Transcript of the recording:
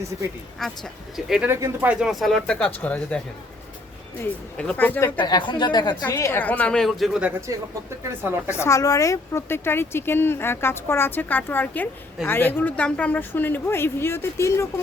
পেটি। আচ্ছা, এটারও কিন্তু পায়জামা সালোয়ারটা কাজ করা, এই যে দেখেন। এগুলো প্রত্যেকটা এখন যা দেখাচ্ছি, এখন আমি যেগুলো দেখাচ্ছি এগুলো প্রত্যেকটারই সালোয়ারটা কাজ। সালোয়ারে প্রত্যেকটারই চিকেন কাজ করা আছে কাটওয়ার্কের। আর এগুলোর দামটা আমরা শুনে নেব। এই ভিডিওতে তিন রকম।